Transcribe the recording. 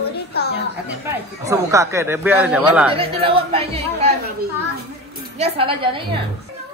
So buka ke dia biar nya balan. Dia salah jalannya.